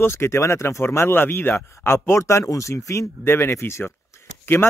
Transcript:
Que te van a transformar la vida, aportan un sinfín de beneficios. Quema.